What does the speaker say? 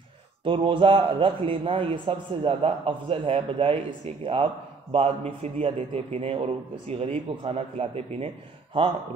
तो रोज़ा रख लेना ये सबसे ज़्यादा अफजल है, बजाय इसके कि आप बाद में फ़िदिया देते फिरें और किसी गरीब को खाना खिलाते फिरें। हाँ।